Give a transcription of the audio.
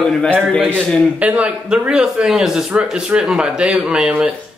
Investigation. And like the real thing is, it's written by David Mamet.